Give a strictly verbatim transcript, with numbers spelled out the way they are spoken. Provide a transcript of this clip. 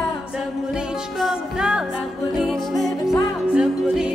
That will each grow a thousand, that will each live a thousand, that will each.